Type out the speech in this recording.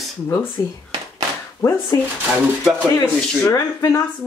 We'll see. We'll see. I will back on the She is strengthen us.